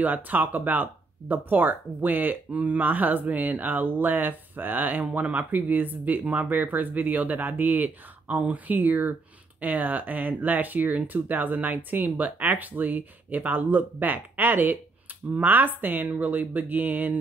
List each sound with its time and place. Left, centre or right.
0.0 s speech: right